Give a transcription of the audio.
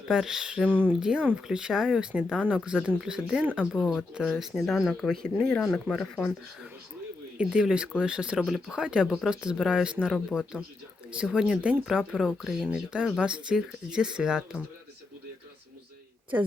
Першим ділом включаю сніданок з 1+1 або от сніданок вихідний, ранок марафон. І дивлюсь, коли щось роблю по хаті або просто збираюсь на роботу. Сьогодні День прапора України. Вітаю вас всіх зі святом. Це